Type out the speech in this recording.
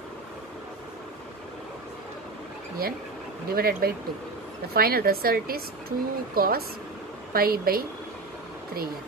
N divided by 2. The final result is 2 cos pi by 3n.